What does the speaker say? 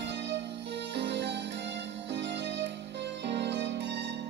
(no speech)